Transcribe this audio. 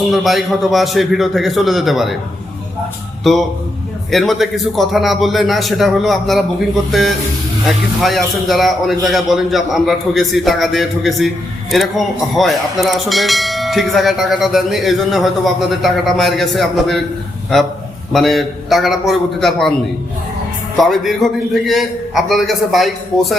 পছন্দের বাইক হয়তো বা সেই ভিডিও থেকে চলে যেতে পারে। তো এর মধ্যে কিছু কথা না বললে না, সেটা হলো আপনারা বুকিং করতে কিছু ভাই আছেন যারা অনেক জায়গায় বলেন যে আমরা ঠকেছি, টাকা দিয়ে ঠকেছি, এরকম হয়। আপনারা আসলে ঠিক জায়গায় টাকাটা দেননি, এই জন্য হয়তো বা আপনাদের টাকাটা মায়ের গেছে, আপনাদের মানে টাকাটা পরবর্তীতে আর পাননি। তো আমি দীর্ঘদিন থেকে আপনাদের কাছে বাইক পৌঁছায়।